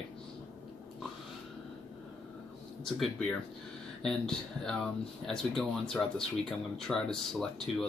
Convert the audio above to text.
It's a good beer. And as we go on throughout this week, I'm going to try to select two